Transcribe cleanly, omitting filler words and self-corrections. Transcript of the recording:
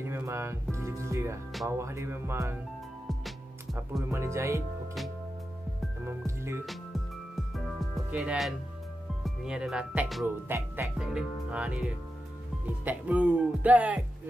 Ini memang gila-gila lah. Bawah dia memang apa, memang dia jahit. Okay, memang gila. Okay, dan ni adalah tag bro, tag dia. Ha, ni dia. Ni tag bro, tag.